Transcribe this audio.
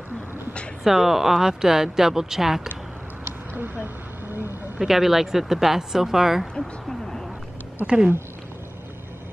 So I'll have to double check. But Gabby likes it the best so far. Look at him.